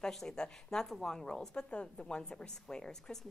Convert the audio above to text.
Especially not the long rolls, but the ones that were squares, Christmas.